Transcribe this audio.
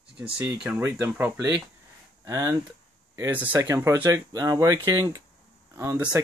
As you can see, you can read them properly. And here's the second project working on the second.